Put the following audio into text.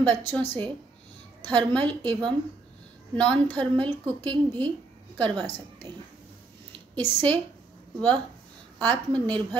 बच्चों से थर्मल एवं non thermal cooking भी करवा सकते हैं। इससे वह आत्मनिर्भर।